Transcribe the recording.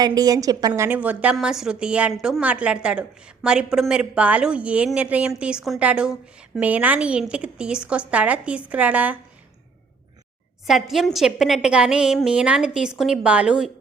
అండి అని చెప్పాను కానీ వద్దమ్మా శృతి అంటూ మాట్లాడతాడు. మరి ఇప్పుడు మీరు బాలు ఏం నిర్ణయం తీసుకుంటాడు? మీనాని ఇంటికి తీసుకొస్తాడా తీసుకురాడా? సత్యం చెప్పినట్టుగానే మీనాని తీసుకుని బాలు.